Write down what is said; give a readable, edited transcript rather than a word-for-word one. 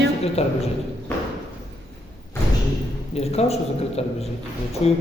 Секретар біжить. Я ж кажу, що секретар біжить. Я чую.